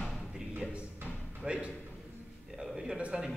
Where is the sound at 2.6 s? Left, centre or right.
Centre.